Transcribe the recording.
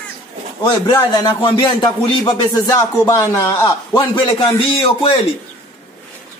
Oe brother, nakwambia nitakulipa pesa zako bana. Ah, wanipeleka mbio kweli.